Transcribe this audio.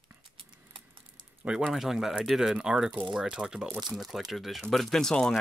Wait, what am I talking about? I did an article where I talked about what's in the collector's edition, but it's been so long.